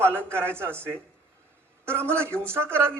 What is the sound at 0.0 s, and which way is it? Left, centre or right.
Speech, right.